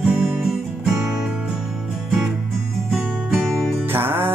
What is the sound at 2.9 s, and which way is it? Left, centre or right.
Music, centre.